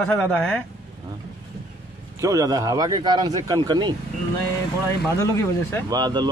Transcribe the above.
सा ज़्यादा है। क्यों ज़्यादा? हवा के कारण से कनकनी? नहीं, थोड़ा ये बादलों की वजह से। बादलों।